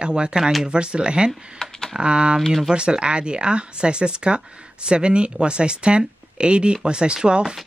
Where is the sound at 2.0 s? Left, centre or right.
Right.